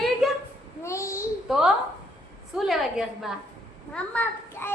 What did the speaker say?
ગયા? નહીં. તો શું લેવા ગયા છે બા? મામા.